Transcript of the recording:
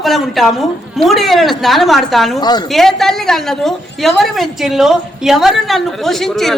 ఉంటాము, 3 ఏళ్ళ స్నానం ఆడతాను. ఏ తల్లి కన్నదు, ఎవరు పెంచిల్లు, ఎవరు నన్ను పోషించిల్లు?